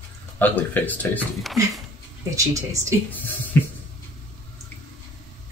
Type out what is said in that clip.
Ugly face tasty. Itchy tasty.